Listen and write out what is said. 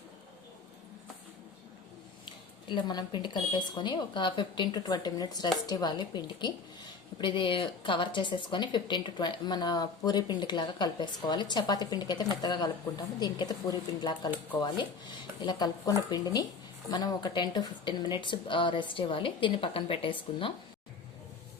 ఇలా మనం పిండి కలిపేసుకొని ఒక 15 to 20 minutes rest ఇవ్వాలి పిండికి. ఇప్పుడు ఇది కవర్ చేసేసుకొని 15 to 20 మన పూరీ పిండికి లాగా కలిపేసుకోవాలి. చపాతీ పిండికి అయితే మెత్తగా కలుపుకుంటాము, దీనికైతే పూరీ పిండిలాగా కలుపుకోవాలి. ఇలా కలుపుకున్న పిండిని మనం ఒక 10 to 15 minutes rest ఇవ్వాలి. దీన్ని పక్కన పెట్టేసుకుందాం.